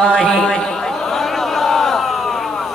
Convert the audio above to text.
آهين.